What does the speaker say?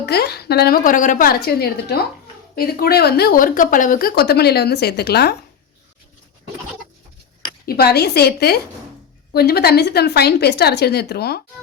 நல்லா நம்ம கொரகொரப்பாக அரைச்சி வந்து எடுத்துட்டோம். இது கூட வந்து 1 கப் அளவுக்கு கொத்தமல்லியில் வந்து சேர்த்துக்கலாம். இப்போ அதையும் சேர்த்து கொஞ்சமாக தண்ணி சேர்த்து ஃபைன் பேஸ்ட்டாக அரைச்சி வந்து எடுத்துருவோம்.